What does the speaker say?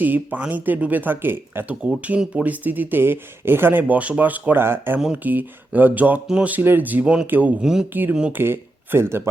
পানিতে ডুবে থাকে। এত কঠিন পরিস্থিতিতে এখানে বসবাস করা এমনকি যত্নশীলের জীবনকেও হুমকির মুখে ফেলতে পারে।